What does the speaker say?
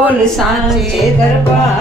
बोल सांचे दरबार।